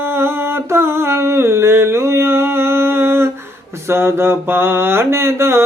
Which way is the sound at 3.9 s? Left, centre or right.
Right.